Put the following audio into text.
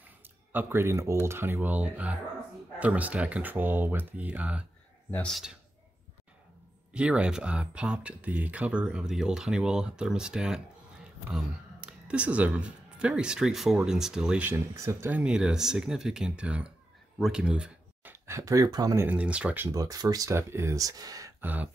Upgrading old Honeywell thermostat control with the Nest. Here I've popped the cover of the old Honeywell thermostat. This is a very straightforward installation, except I made a significant rookie move. Very prominent in the instruction book. First step is